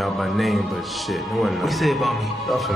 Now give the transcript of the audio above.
Out by name, but shit, no one What you say about me? Nothing.